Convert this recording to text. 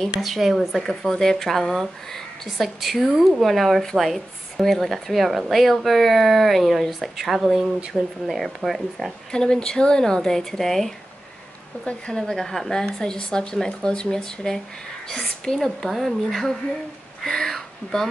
Yesterday was like a full day of travel, just like 2 1-hour flights. We had like a 3-hour layover and, you know, just like traveling to and from the airport and stuff. Kind of been chilling all day today. Look like kind of like a hot mess. I just slept in my clothes from yesterday. Just being a bum, you know, man? Bum.